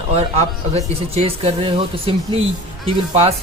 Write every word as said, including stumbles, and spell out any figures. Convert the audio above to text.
और आप अगर इसे चेज कर रहे हो तो simply he will pass.